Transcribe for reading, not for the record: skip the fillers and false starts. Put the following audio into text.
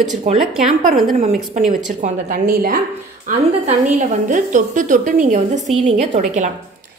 வச்சுருக்கோம்ல, கேம்பர் வந்து நம்ம மிக்ஸ் பண்ணி வச்சுருக்கோம் அந்த தண்ணியில். அந்த தண்ணியில் வந்து தொட்டு தொட்டு நீங்கள் வந்து சீலிங்கை துடைக்கலாம்.